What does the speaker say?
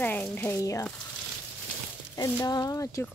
Ràng thì em đó chưa.